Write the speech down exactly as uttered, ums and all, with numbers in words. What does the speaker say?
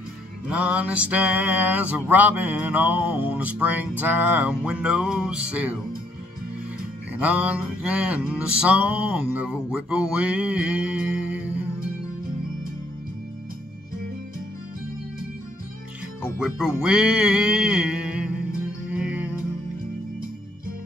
And honest as a robin on a springtime windowsill, and on and the song of a whippoorwill. A whippoorwill.